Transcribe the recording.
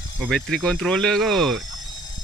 Oh, battery controller kot.